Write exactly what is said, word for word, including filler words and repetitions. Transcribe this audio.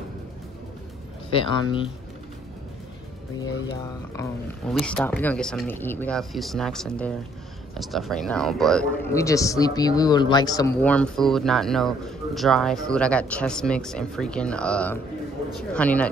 Fit on me. But yeah, y'all. Um, when we stop, we gonna get something to eat. We got a few snacks in there and stuff right now, but we just sleepy. We would like some warm food, not no dry food. I got Chex Mix and freaking uh honey nut.